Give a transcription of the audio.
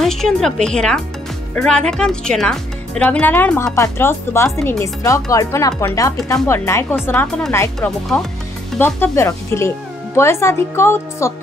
ମହେଶଚନ୍ଦ୍ର ବେହେରା, ରାଧାକାନ୍ତ ଜେନା, ରବିନାରାୟଣ ମହାପାତ୍ର, ସୁବାସିନୀ ମିଶ୍ର, କଳ୍ପନା ପଣ୍ଡା, ପୀତାମ୍ବର ନାୟକ ଓ ସନାତନ ନାୟକ ପ୍ରମୁଖ ବକ୍ତବ୍ୟ ରଖିଥିଲେ। ବୟସାଧିକ।